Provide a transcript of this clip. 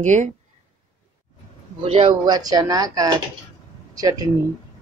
भुजा हुआ चना का चटनी।